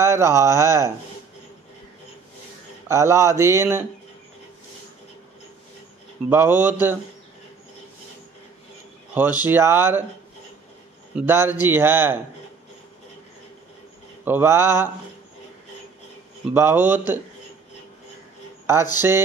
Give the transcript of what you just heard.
रहा है। अलादीन बहुत होशियार दर्जी है। वह बहुत अच्छे।